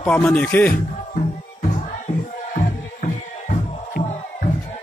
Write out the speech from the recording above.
Pump a nih khi.